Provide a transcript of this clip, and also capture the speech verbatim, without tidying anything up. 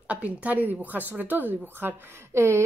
A pintar y dibujar, sobre todo dibujar. Eh,